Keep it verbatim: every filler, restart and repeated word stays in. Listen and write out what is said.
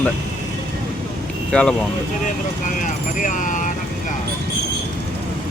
చాలా బాగుంది. మరి ఆ రకంగా.